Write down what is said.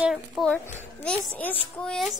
4. This is Kuya's.